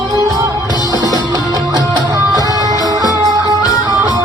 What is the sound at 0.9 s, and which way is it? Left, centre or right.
Music, right.